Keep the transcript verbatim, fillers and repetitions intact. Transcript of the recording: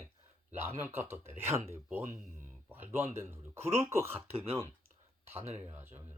라면 값도 내려야 하는데 뭔 말도 안 되는 소리. 그럴 것 같으면 다 내려야죠.